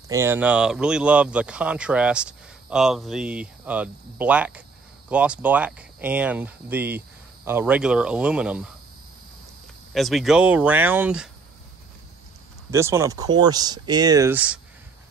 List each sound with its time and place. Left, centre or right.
0.1 s speech: centre
9.9 s speech: centre
12.7 s speech: centre